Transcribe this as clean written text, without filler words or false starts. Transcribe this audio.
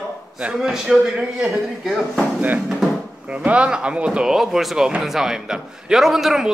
네. 숨을 쉬어드리게 해드릴게요. 네. 그러면 아무것도 볼 수가 없는 상황입니다. 여러분들은.